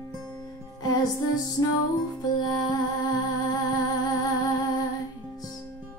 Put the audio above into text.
As the snow flies.